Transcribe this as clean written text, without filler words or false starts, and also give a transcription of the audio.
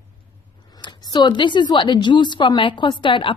So this is what the juice from my custard